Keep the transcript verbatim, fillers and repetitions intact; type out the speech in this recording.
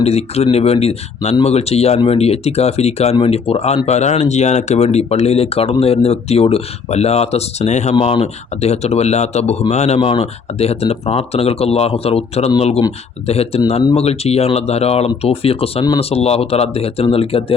ദിക്റിന് വേണ്ടി, നന്മകൾ ചെയ്യാൻ വേണ്ടി, ഇഅ്തികാഫിരിക്കാൻ വേണ്ടി, ഖുർആൻ പാരായണം ചെയ്യാനൊക്കെ വേണ്ടി പള്ളിയിലേക്ക് കടന്നു വരുന്ന വ്യക്തിയോട് വല്ലാത്ത സ്നേഹമാണ്, അദ്ദേഹത്തോട് വല്ലാത്ത ബഹുമാനമാണ്. അദ്ദേഹത്തിന്റെ പ്രാർത്ഥനകൾക്ക് അല്ലാഹു തആല ഉത്തരം നൽകും. അദ്ദേഹത്തിന് നന്മകൾ ചെയ്യാനുള്ള ധാരാളം തൗഫീഖ്, സന്മനസ് അല്ലാഹു തആല അദ്ദേഹത്തിന് നൽകി. അദ്ദേഹം.